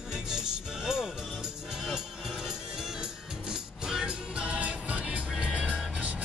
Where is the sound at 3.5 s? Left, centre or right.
Centre.